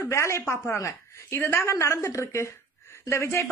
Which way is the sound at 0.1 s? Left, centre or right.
Left.